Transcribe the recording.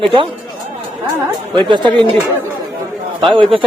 এটা ওই পেজটাকে ইন্ডিয়ান ভাই, ওই পেজটা।